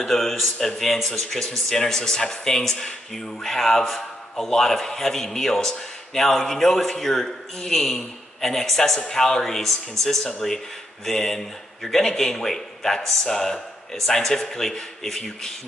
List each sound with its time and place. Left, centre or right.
0.0 s speech: centre